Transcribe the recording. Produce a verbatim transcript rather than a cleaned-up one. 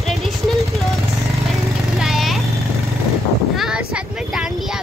Traditional clothes पहन के बुलाया है। हाँ, और साथ में डांडिया।